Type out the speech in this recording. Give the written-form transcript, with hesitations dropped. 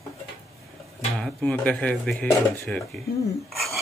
না, তোমার দেখেই বলছি আর কি।